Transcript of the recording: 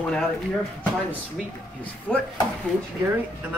Going at it here, I'm trying to sweep his foot, Kouchi Geri, and then